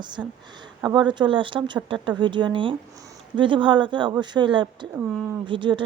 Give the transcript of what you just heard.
আছেন। আবারও চলে আসলাম ছোট্ট একটা ভিডিও নিয়ে। যদি ভালো লাগে অবশ্যই লাইভ ভিডিওটা।